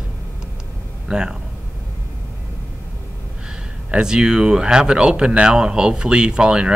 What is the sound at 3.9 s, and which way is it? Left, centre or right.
Speech, centre.